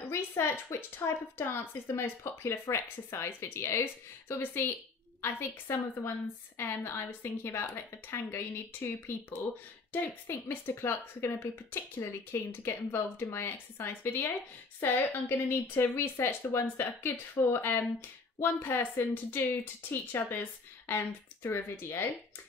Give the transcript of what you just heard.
Research which type of dance is the most popular for exercise videos. So obviously, I think some of the ones that I was thinking about, like the tango, you need two people. Don't think Mr. Clark's are going to be particularly keen to get involved in my exercise video. So I'm going to need to research the ones that are good for one person to do to teach others through a video.